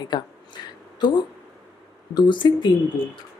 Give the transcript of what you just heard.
तो 2 से 3 बूंद।